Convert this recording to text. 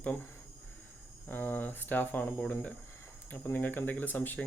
ഇപ്പം സ്റ്റാഫാണ് ബോർഡിന്റെ. അപ്പം നിങ്ങൾക്ക് എന്തെങ്കിലും സംശയം.